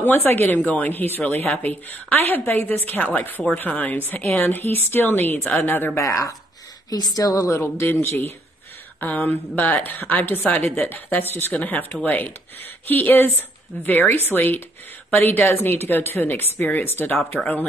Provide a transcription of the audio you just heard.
Once I get him going, he's really happy. I have bathed this cat like 4 times, and he still needs another bath. He's still a little dingy, but I've decided that that's just going to have to wait. He is very sweet, but he does need to go to an experienced adopter only.